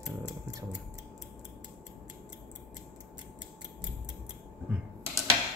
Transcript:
잠깐만.